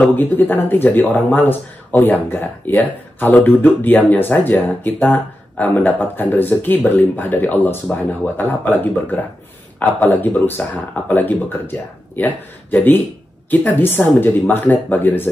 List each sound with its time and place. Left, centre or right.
0.1 s speech: left
12.7 s speech: left